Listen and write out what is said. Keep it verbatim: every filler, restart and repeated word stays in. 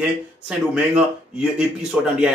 Saint-Domingue, et puis sortant.